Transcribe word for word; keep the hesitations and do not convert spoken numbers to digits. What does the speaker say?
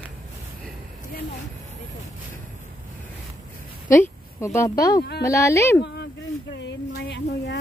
Yan o. Dito. Ay, mababaw. Malalim. Mga green green, may ano yan.